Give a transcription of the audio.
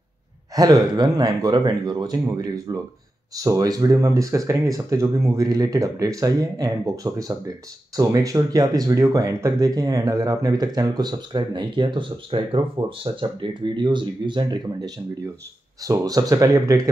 Hello everyone, I am Gaurav and you are watching movie reviews blog. So इस video में हम discuss करेंगे इस हफ्ते जो भी movie related updates आई है and box office updates. So make sure कि आप इस वीडियो को एंड तक देखें एंड अगर आपने अभी तक चैनल को सब्सक्राइब नहीं किया तो सब्सक्राइब करो for such update videos, reviews and recommendation videos. So सबसे पहले अपडेट के